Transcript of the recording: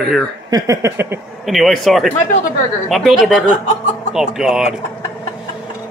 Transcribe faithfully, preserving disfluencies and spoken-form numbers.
Here. Anyway, sorry. My Build-A-Burger. My Build-A-Burger. Oh, God.